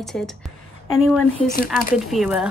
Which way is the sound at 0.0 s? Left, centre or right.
Centre.